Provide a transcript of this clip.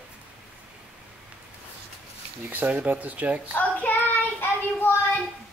You excited about this, Jax? Okay, everyone.